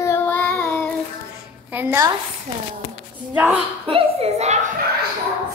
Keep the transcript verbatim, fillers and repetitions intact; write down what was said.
And also, this is our house.